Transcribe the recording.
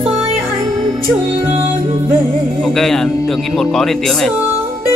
Ok là đường in 1 có lên tiếng này.